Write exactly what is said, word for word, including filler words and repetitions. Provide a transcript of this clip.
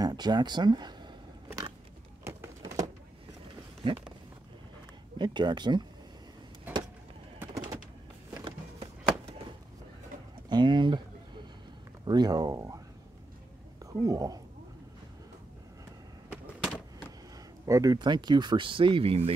Matt Jackson. Yep. Nick Jackson. And Rijo. Cool. Well, dude, thank you for saving these.